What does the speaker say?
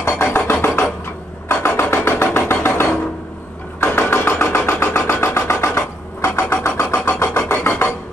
(no speech)